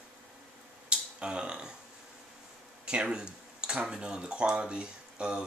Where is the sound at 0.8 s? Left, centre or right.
Centre.